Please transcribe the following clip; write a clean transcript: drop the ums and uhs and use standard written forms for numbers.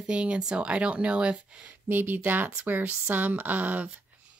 Thing. And so I don't know if maybe that's where some of